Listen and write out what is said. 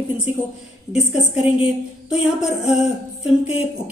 Occupancy को discuss करेंगे। तो यहाँ पर फिल्म के।